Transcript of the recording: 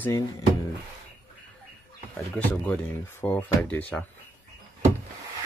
In by the grace of God in 4 or 5 days, sha.